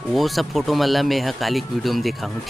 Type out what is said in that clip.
वो सब फोटो मन ला मैं ह काली के वीडियो में दिखाहूँ।